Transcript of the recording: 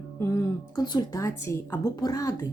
консультації або поради.